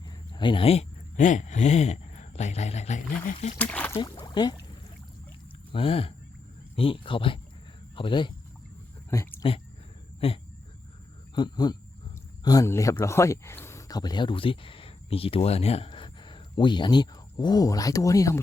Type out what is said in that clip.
ไปไหนแน่แน่ไล่ไล่ไล่ไล่แน่แน่แน่แน่ มา นี่เข้าไป เข้าไปเลย แน่แน่ แน่ ฮึ่นฮึ่น ฮึ่นเรียบร้อย เข้าไปแล้วดูสิ มีกี่ตัวเนี่ย อุ้ยอันนี้โอ้หลายตัวนี่ท่านผู้